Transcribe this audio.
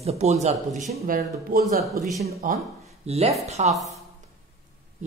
The poles are positioned, where the poles are positioned on left half.